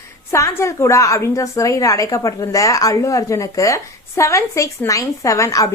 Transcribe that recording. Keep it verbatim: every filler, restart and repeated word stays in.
சாஞ்சல்குடா அப்படின்ற சிறையில் அடைக்கப்பட்டிருந்த அல்லு அர்ஜுனுக்கு seven six nine seven.